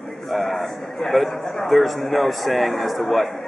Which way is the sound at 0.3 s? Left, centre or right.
Centre.